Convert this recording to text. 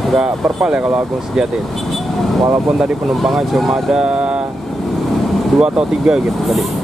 Nggak perpal ya kalau Agung Sejati. Walaupun tadi penumpangnya cuma ada 2 atau 3 gitu tadi.